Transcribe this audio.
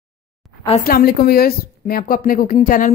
अस्सलाम वालेकुम व्यूअर्स, मैं आपको अपने कुकिंग चैनल।